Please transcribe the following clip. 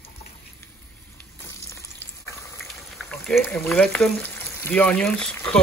Okay, and we let the onions cook.